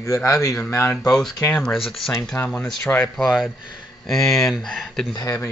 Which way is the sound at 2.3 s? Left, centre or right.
Left.